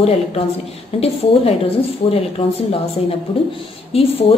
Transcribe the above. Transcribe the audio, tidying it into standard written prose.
ఎలక్ట్రాన్స్ని, అంటే 4 hydrogens 4 ఎలక్ట్రాన్స్ని loss అయినప్పుడు ఈ 4